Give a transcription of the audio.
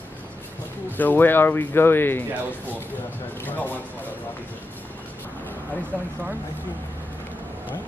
So where are we going? Yeah, it was full. You got one slot. Are they selling SARMs? What?